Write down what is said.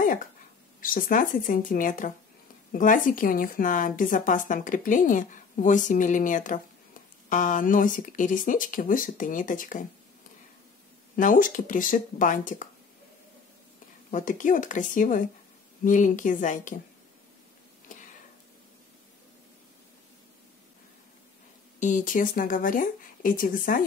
16 сантиметров. Глазики у них на безопасном креплении 8 миллиметров, а носик и реснички вышиты ниточкой. На ушке пришит бантик. Вот такие вот красивые миленькие зайки. И, честно говоря, этих заек